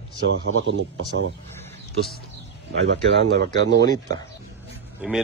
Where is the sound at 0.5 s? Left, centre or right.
Right.